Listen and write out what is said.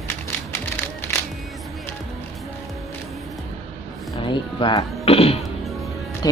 Đấy, và.